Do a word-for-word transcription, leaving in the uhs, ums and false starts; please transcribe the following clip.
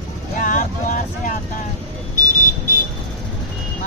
या हरिद्वार से आता है।